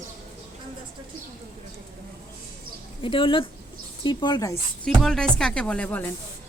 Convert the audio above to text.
এটা হলো triple rice. Triple rice কাকে বলে বলেন?